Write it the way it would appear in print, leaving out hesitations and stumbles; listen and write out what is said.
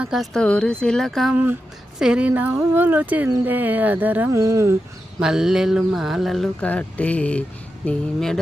కస్తూరి శిలకం సిరినవ్వులు చిందే అదరం, మల్లెలు మాలలు కట్టి నీ మెడ.